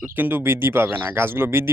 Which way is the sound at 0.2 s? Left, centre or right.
Right.